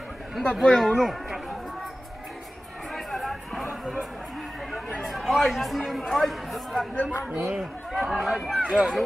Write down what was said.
M pa voye ou non. Oh, you see them? Oh, you just like them? Yeah, no.